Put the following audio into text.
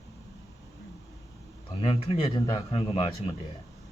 방향 틀려야 된다 하는 것만 아시면 돼.